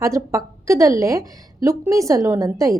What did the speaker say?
ಅದ್ರ ಪಕ್ಕದಲ್ಲೇ ಲುಕ್ಮಿ ಸಲೂನ್ ಅಂತ ಇದೆ.